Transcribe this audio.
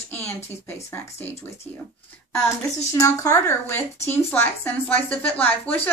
And toothpaste backstage with you. This is Chanel Carter with Team Slice and a Slice of FitLife. Wish